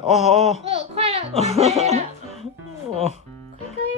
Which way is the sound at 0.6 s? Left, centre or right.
Centre.